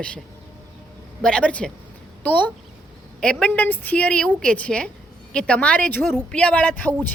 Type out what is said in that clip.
હશે, બરાબર છે? તો એબન્ડન્સ થિયરી એવું કે છે કે તમારે જો રૂપિયાવાળા થવું છે.